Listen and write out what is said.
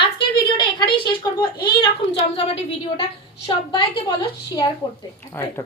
আজকের ভিডিওটা এখানেই শেষ করব। এই রকম জমজমাটি ভিডিওটা সবাইকে বলো শেয়ার করতে। আরেকটা।